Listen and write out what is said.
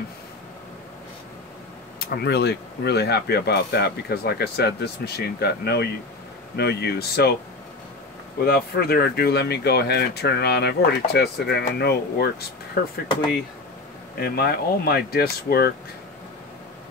I'm really, really happy about that because, like I said, this machine got no use. So without further ado, let me go ahead and turn it on. I've already tested it and I know it works perfectly, and all my discs work.